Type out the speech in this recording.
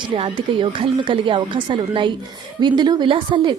ఆర్థిక యోగాలను కలిగే అవకాశాలు ఉన్నాయి. విందులు విలాసాల్లో.